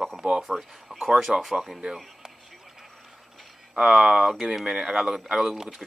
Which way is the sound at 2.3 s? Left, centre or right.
Centre.